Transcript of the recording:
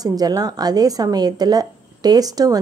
செஞ்சிடலாம். அதே சமயத்தில் டேஸ்ட்டும்.